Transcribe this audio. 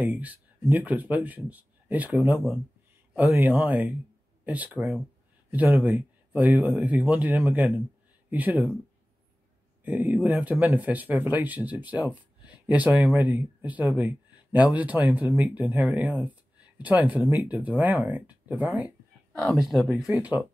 And nuclear explosions. Esquerel, no one. Only I, Esquerel. Mr. Donaby, if he wanted Armageddon, he would have to manifest revelations himself. Yes, I am ready, Mr. Donaby. Now is the time for the meek to inherit the earth. It's time for the meek to devour it. Devour it? Ah, Mr. Donaby, 3 o'clock.